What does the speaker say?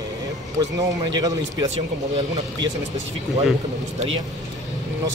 Pues no me ha llegado la inspiración como de alguna pieza en específico o algo que me gustaría. No.